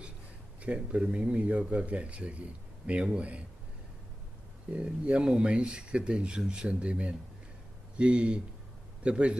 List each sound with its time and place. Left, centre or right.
0.6 s speech: right
4.7 s speech: right